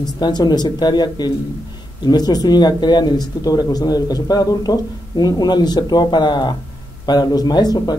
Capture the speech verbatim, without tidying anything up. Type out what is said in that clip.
Instancia universitaria que el, el maestro Zúñiga crea en el Instituto Veracruzano de Educación para Adultos, un, una licenciatura para, para los maestros, para